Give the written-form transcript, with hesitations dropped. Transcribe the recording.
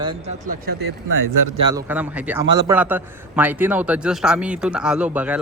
सगळ्यांच्याच लक्षात येत नाही. जर ज्या लोकांना माहिती, आम्हाला पण आता माहिती नव्हतं, जस्ट आम्ही इथून आलो बघायला.